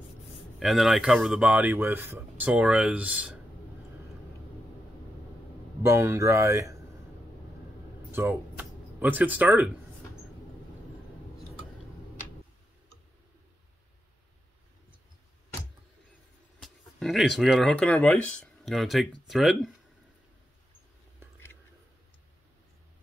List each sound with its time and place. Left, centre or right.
0.6 s speech: centre
5.8 s speech: centre
8.1 s a sound: centre
16.6 s speech: centre